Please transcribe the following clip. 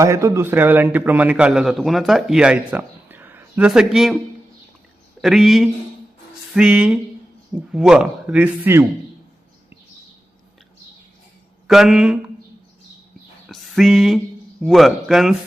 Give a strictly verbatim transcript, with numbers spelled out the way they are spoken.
आहे तो दुसऱ्या वेलांटीप्रमाणे काढला जातो. कोणाचा? ई आयचा. जसं की री सी व रिसीव, कन सी व कन.